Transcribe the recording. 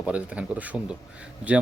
পারে। দেখেন কত সুন্দর।